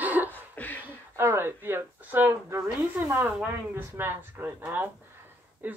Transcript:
Alright, yeah, so the reason I'm wearing this mask right now is